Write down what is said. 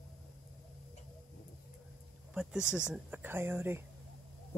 But this isn't a coyote.